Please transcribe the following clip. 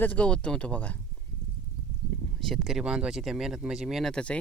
गवत होतं बघा. शेतकरी बांधवाची त्या मेहनत म्हणजे मेहनतच आहे.